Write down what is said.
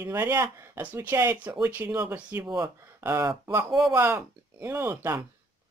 Января случается очень много всего плохого, ну, там,